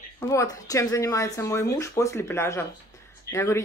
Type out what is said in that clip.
Вот, чем занимается мой муж после пляжа. Я говорю,